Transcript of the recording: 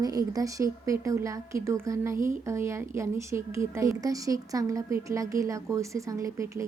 एकदा शेक पेटवला की दोघांनाही याने शेक घेता. एकदा शेक चांगला पेटला गेला, कोळसे चांगले पेटले.